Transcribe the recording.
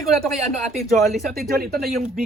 Ko na to kay ano, Ate Jolly. So Ate Jolly, ito na yung big